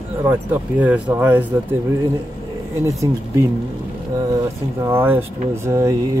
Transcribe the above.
Right up here is the highest that anything's been. I think the highest was a